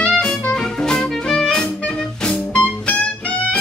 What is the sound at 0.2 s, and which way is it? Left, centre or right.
Music, centre.